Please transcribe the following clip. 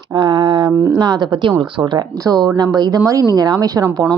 நான் அதை பற்றி உங்களுக்கு சொல்கிறேன். ஸோ நம்ம இதை மாதிரி நீங்கள் ராமேஸ்வரம் போனோம்.